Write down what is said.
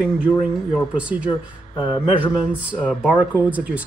During your procedure, measurements, barcodes that you